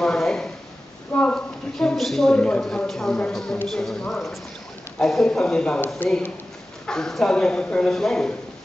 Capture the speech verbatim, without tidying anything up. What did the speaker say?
Marnek. Ralph, you can't be sure you want to have a telegram to me here tomorrow. I could come here by mistake. It's a telegram for Colonel Schneider.